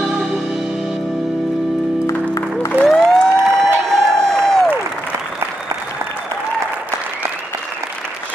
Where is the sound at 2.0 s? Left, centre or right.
Left.